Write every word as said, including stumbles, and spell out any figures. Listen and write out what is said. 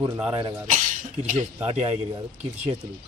నారాయణ గారు, కీర్తిశేషు తాటి యాదగిరి గారు, కీర్తిశేషులు.